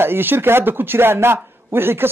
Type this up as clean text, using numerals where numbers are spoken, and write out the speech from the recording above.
Iyo shirka hadda ku jiraanna wixii ka.